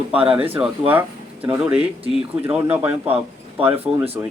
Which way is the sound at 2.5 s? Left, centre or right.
Centre.